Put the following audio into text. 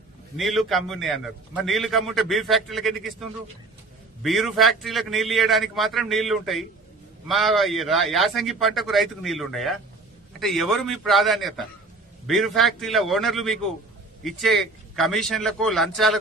నీళ్లు కమ్మున్నాయి అన్నారు. మరి నీళ్లు కమ్ముంటే బీర్ ఫ్యాక్టరీలకు ఎందుకు ఇస్తుండ్రు? బీరు ఫ్యాక్టరీలకు నీళ్లు ఇవ్వడానికి మాత్రం నీళ్లు ఉంటాయి, మా యాసంగి పంటకు రైతుకు నీళ్లు ఉన్నాయా? అంటే ఎవరు మీ ప్రాధాన్యత? బీరు ఫ్యాక్టరీల ఓనర్లు మీకు ఇచ్చే కమిషన్లకు, లంచాలకు.